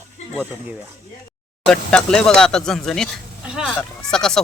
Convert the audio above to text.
ओतून घेऊया. कट टाकलंय बघा आता झणझणीत. रस्सा कसा.